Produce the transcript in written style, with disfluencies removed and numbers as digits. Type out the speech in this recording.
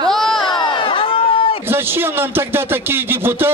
Зачем нам тогда такие депутаты?